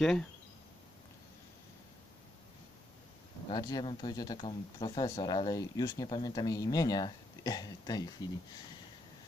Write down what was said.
Bardziej ja bym powiedział taką profesor, ale już nie pamiętam jej imienia w tej chwili.